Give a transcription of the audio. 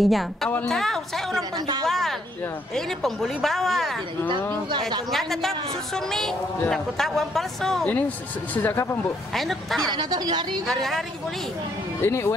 Awalnya tahu, saya orang penjual. Ya. Ini pembeli bawa. Ternyata tahu kususun mi. Ya. Ndak kutahu uang palsu. Ini sejak kapan, Bu? Ini tahu. Tidak tahu hari. Hari-hari beli. Ini.